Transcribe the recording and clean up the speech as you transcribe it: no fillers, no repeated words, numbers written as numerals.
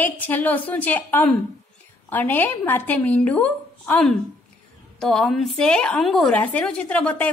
એક છેલ્લો શું છે? અમ, અને માથે મીંડું અમ. તો અમ સે અંગૂર. આ શેનું ચિત્ર બતાવ્યું?